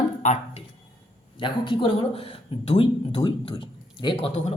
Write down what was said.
8টি। দেখো কি করে হলো, 2 2 2 দিয়ে কত হলো?